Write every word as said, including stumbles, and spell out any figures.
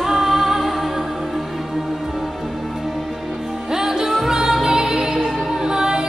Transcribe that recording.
And you're running my